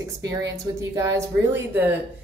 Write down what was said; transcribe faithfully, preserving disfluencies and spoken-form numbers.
Experience with you guys. Really, the